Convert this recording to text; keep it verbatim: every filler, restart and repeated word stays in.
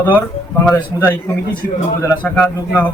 সদর বাংলাদেশ মুজাহিদ কমিটি শিবপুর উপজেলা শাখা যুগ্ম।